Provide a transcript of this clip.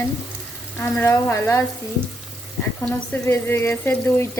আমরাও ভালো আছি। এখন হচ্ছে বেজে গেছে 2টা।